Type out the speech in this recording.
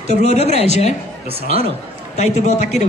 To bylo dobré, že? Docela ano. Tady to bylo taky dobré.